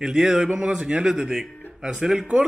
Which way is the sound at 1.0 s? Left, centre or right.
Centre.